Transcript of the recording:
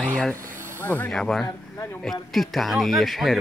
Amellyel valójában egy titáni és